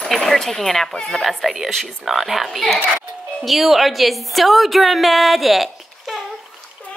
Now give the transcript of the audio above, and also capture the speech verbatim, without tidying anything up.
Maybe her taking a nap wasn't the best idea. She's not happy. You are just so dramatic.